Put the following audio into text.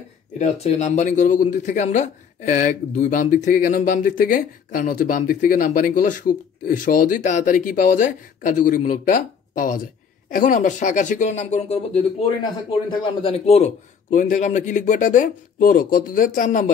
এটা হচ্ছে নাম্বারিং করবো কোন দিক থেকে আমরা? 1 2 বাম দিক থেকে। কেন বাম দিক থেকে? কারণ হচ্ছে বাম দিক থেকে নাম্বারিং করলে খুব সহজেই তাড়াতাড়ি কি পাওয়া যায়, কার্যকরী মূলকটা পাওয়া যায়। এখন আমরা শাখা শিকলের নামকরণ করবো। যেহেতু ক্লোরিন আছে, ক্লোরিন থাকলে আমরা জানি ক্লোরো, ক্লোরিন থাকলে আমরা কি লিখবো এটাতে? ক্লোরো। কততে? 4 নাম্বার।